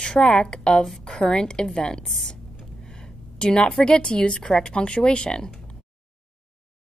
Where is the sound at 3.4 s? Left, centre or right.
Left.